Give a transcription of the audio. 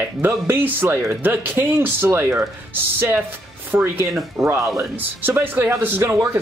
The Beast Slayer, the King Slayer, Seth freaking Rollins. So basically how this is going to work is